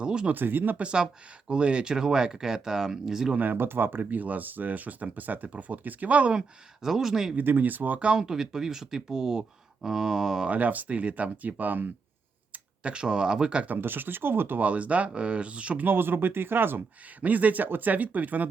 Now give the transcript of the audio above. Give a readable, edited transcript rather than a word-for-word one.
Залужного, це він написав, коли чергова какая-то зелена ботва прибігла з щось там писати про фотки з Ківаловим. Залужний від імені свого аккаунту відповів, що типу аля в стилі там, типа: "Так що, а ви як там до шашличков готувались, да? Щоб знову зробити їх разом?" Мені здається, оця відповідь, вона.